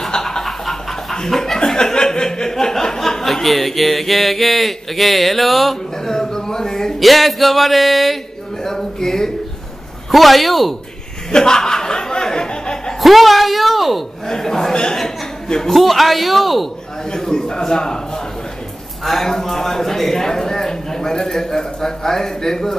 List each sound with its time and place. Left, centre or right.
0.4 s a sound: centre
1.1 s chuckle: centre
2.0 s speech: left; by 5.8 s centre
6.0 s speech: centre
7.0 s speech: centre
8.6 s a man's voice: centre
10.1 s speech: centre
11.3 s a sound: left
13.0 s speech: centre
14.2 s a man's voice: centre
14.7 s a man's voice: left
15.0 s a sound: centre
15.7 s speech: centre
17.1 s a man's voice: left